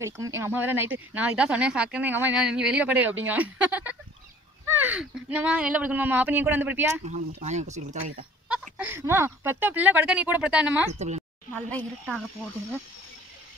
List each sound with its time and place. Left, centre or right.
0.0 s speech: centre
7.1 s speech: centre
8.5 s speech: centre
10.9 s a woman's voice: centre
11.5 s speech: centre